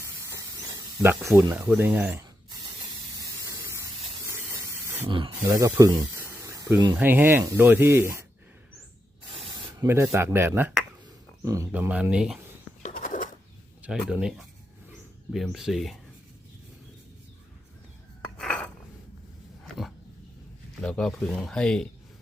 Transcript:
ดักฝุ่นอ่ะพูดง่ายๆแล้วก็ผึ่งให้แห้งโดยที่ ไม่ได้ตากแดดนะ ประมาณนี้ ใช้ตัวนี้ BMC แล้วก็ผึ่งให้